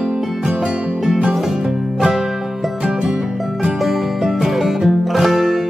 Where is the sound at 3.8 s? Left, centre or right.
Centre.